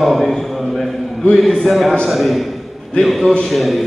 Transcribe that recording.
Lui è Tiziano Tessarin, detto Sheriff.